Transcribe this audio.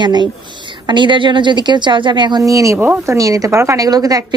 নাই। মানে ঈদের জন্য যদি কেউ চাও যে আমি এখন নিয়ে নিবো, তো নিয়ে নিতে পারো, কারণ এগুলো কিন্তু এক।